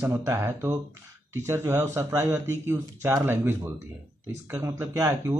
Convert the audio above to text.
होता है तो टीचर जो है वो सरप्राइज होती है कि वो चार लैंग्वेज बोलती है। तो इसका मतलब क्या है कि वो।